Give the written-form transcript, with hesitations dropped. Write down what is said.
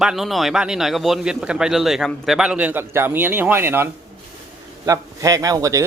บ้านโน้นหน่อยบ้านนี้หน่อยก็วนเวียนกันไปเรื่อยๆครับแต่บ้านโรงเรียนก็จะมีอันนี้ห้อยแน่นอน แล้วแขกนะผมก็จะ